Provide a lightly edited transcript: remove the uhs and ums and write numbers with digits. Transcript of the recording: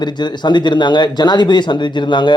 சந்திச்சிருந்தாங்க, ஜனாதிபதியை சந்திச்சிருந்தாங்க.